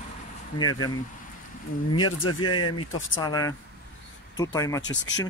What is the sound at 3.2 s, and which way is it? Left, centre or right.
Speech, centre.